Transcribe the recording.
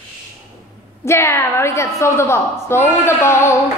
Yeah, very good. Throw the ball. Throw the ball.